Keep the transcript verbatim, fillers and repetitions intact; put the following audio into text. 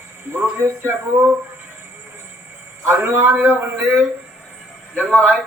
గురు శిష్యకు అభిమానిగా ఉండి జన్మరాయి.